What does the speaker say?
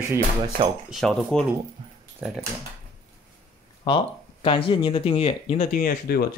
是有个小小的锅炉在这边。好，感谢您的订阅，您的订阅是对我最。